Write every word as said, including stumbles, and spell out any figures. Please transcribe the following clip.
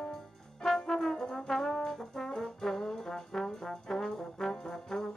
(no speech)